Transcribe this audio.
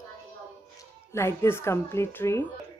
Like this complete tree.